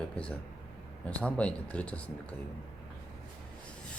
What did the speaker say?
옆에서 3번이 좀 들었지 않습니까? 이건.